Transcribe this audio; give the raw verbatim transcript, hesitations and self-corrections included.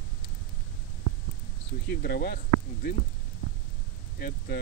В сухих дровах дым — это